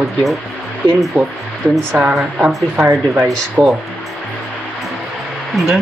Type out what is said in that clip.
Audio input dun sa amplifier device ko. And then,